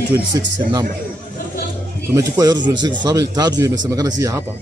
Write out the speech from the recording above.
26 in number. Tumechukua yote 26 kwa sababu tatu imesemekana si ya hapa.